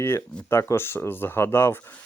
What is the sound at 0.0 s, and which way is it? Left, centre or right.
Speech, left.